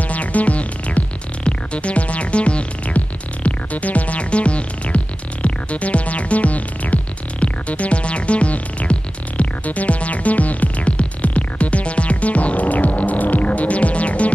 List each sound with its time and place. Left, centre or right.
0.0 s music: left